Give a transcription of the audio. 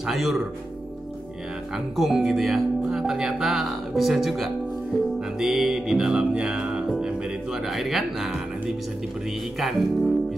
Sayur ya, kangkung gitu ya. Nah, ternyata bisa juga. Nanti di dalamnya ember itu ada air kan? Nah, nanti bisa diberi ikan.